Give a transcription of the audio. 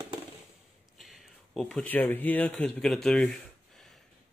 We'll put you over here because we're going to do